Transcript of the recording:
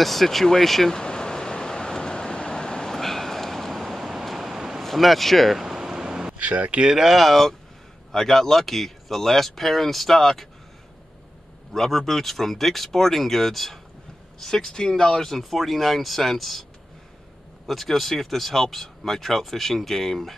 Situation? I'm not sure. Check it out. I got lucky. The last pair in stock. Rubber boots from Dick's Sporting Goods. $16.49. Let's go see if this helps my trout fishing game.